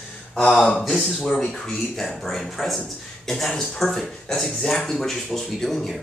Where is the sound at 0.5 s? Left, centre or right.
Centre.